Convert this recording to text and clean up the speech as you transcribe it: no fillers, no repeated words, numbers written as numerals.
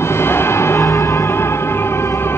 (no speech)